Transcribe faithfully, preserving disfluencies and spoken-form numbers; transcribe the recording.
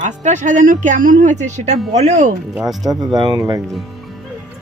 গাছটা সাজানো কেমন হয়েছে সেটা বলো। গাছটা তো দারুণ লাগছে।